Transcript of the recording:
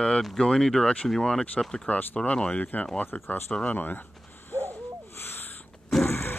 Go any direction you want except across the runway. You can't walk across the runway.